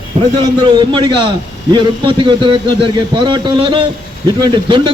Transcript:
ప్రజలందరూ ఉమ్మడిగా ఈ రుగ్మతకు వ్యతిరేకంగా జరిగే పోరాటంలోనూ ఇటువంటి దుండ.